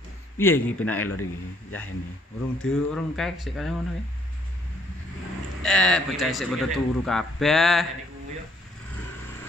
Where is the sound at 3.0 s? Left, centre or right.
Centre.